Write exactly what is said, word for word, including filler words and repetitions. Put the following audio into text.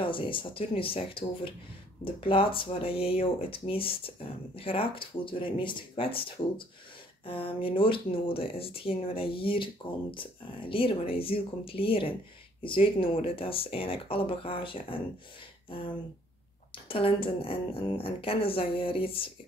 Al zei, Saturnus zegt over de plaats waar jij jou het meest um, geraakt voelt, waar je het meest gekwetst voelt. Um, je Noordnode is hetgeen wat je hier komt uh, leren, wat je ziel komt leren. Je Zuidnode, dat is eigenlijk alle bagage en um, talenten en, en, en kennis dat je reeds